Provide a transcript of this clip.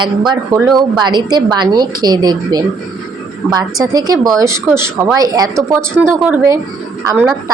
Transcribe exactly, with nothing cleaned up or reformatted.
একবার হলেও বাড়িতে বানিয়ে খেয়ে দেখবেন। বাচ্চা থেকে বয়স্ক সবাই এত পছন্দ করবে আপনার।